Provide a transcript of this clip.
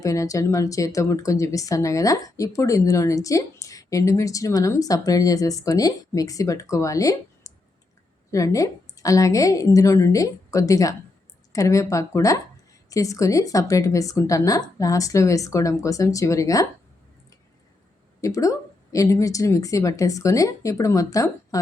పైన చూడండి, మనం చేతితో ముట్టుకొని చూపిస్తున్నా కదా. ఇప్పుడు ఇందులో నుంచి ఎండుమిర్చిని మనం సపరేట్ చేసేసుకొని మిక్సీ పట్టుకోవాలి. చూడండి, అలాగే ఇందులో నుండి కొద్దిగా కరివేపాకు కూడా తీసుకొని సపరేట్ వేసుకుంటున్నా, లాస్ట్లో వేసుకోవడం కోసం చివరిగా. ఇప్పుడు ఎండుమిర్చిని మిక్సీ పట్టేసుకొని ఇప్పుడు మొత్తం.